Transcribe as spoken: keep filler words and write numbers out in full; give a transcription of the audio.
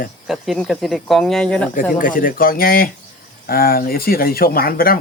กฐินก็สิได้กองใหญ่อยู่เนาะ กฐินก็สิได้กองใหญ่ อ่า เอฟ ซี ก็สิโชคหมานไปนำ